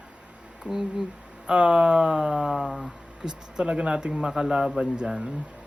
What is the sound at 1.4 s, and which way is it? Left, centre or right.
Speech, right.